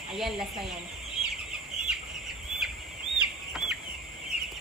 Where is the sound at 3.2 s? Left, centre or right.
Centre.